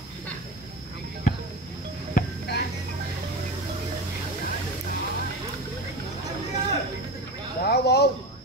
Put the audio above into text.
6-4.